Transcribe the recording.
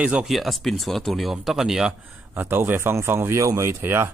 Hei zawk hi a spin chhuahna tur ni awm tak a ni a, a to ve fang fang viau mai thei a.